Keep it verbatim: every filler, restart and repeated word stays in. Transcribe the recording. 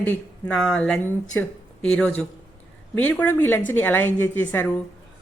నా లంచ్ ఈరోజు. మీరు కూడా మీ లంచ్ని ఎలా ఎంజాయ్ చేశారు?